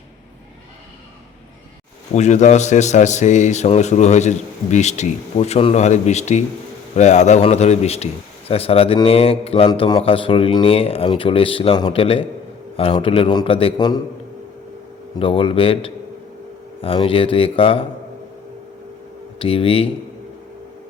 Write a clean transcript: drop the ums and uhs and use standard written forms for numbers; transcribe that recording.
পুজো দেওয়া শেষ, আর সেই সঙ্গে শুরু হয়েছে বৃষ্টি, প্রচণ্ড হারে বৃষ্টি, প্রায় আধা ঘন্টা ধরে বৃষ্টি। তাই সারাদিনে ক্লান্ত মাখা শরীর নিয়ে আমি চলে এসেছিলাম হোটেলে। আর হোটেলের রুমটা দেখুন, ডবল বেড। আমি যেহেতু একা, টিভি।